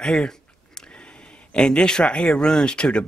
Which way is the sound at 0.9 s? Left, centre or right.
Left.